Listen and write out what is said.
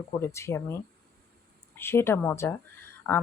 করেছি আমি, সেটা মজা।